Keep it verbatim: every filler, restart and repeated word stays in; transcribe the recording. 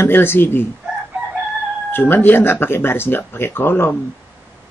L C D. Cuman dia nggak pakai baris, nggak pakai kolom.